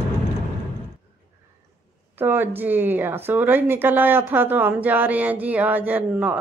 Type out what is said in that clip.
तो जी सूरज निकल आया था, तो हम जा रहे हैं जी आज।